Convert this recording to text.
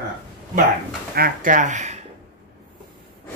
Bản AK.